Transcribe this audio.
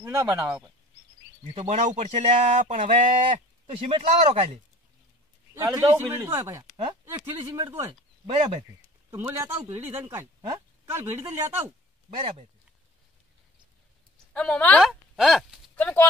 ના બનાવે કોઈ. એ તો બનાવવું પડશે લ્યા, પણ હવે તો સિમેન્ટ લાવવાનો કાલે. કાલે જવું ભીલડી. સિમેન્ટ તો હે ભૈયા. હા? એક થેલી સિમેન્ટ તો હે. બરાબર છે. તો હું લેતા આવું ભીલડી થઈને કાલ. હા? કાલ ભીલડી થઈને લેતા આવું. બરાબર છે. એ મોમા. હા. તમે કોણ?